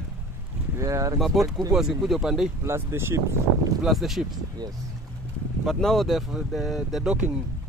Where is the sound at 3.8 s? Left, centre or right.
Centre.